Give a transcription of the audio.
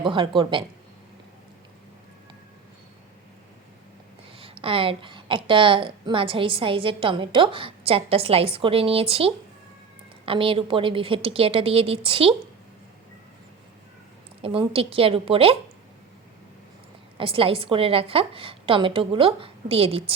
ব্যবহার করবেন। আর একটা মাঝারি সাইজের টমেটো 4টা স্লাইস করে নিয়েছি। আমি এর উপরে বিফের টিকিয়াটা দিয়ে দিচ্ছি এবং টিকিয়ার উপরে স্লাইস করে রাখা টমেটোগুলো দিয়ে দিচ্ছি।